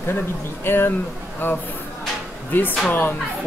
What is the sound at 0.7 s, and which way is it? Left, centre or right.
Speech, left.